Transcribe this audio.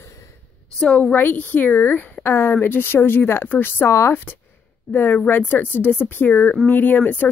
So right here, it just shows you that for soft, the red starts to disappear. Medium, it starts